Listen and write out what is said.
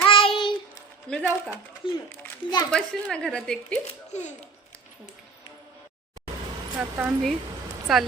मी जाऊ का? तू बसशील ना घरात एकटी? आता आम्ही चालले.